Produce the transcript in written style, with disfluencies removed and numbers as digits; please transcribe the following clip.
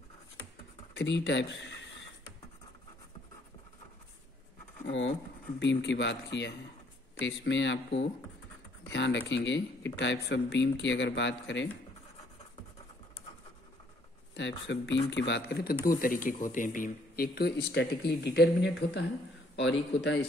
Three types of beam की बात किया है। तो इसमें आपको ध्यान रखेंगे कि types of beam की अगर बात करें, types of beam की बात करें तो दो तरीके के होते हैं बीम। एक तो स्टैटिकली डिटर्मिनेट होता है और एक होता है।